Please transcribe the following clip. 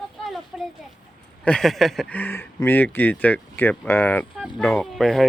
パパのプレゼント。 มิยากิจะเก็บดอกไปให้